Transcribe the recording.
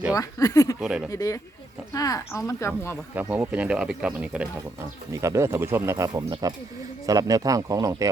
บ่ ตัวใดล่ะ นี่เด้ ห้าเอามันกลับหัวบ่ ครับผมว่าเป็นยังเดี๋ยวเอาไปกลับอันนี้ก็ได้ครับผมนี่ครับเด้อท่านผู้ชมนะครับผมนะครับสำหรับแนวทางของน้องแต้ว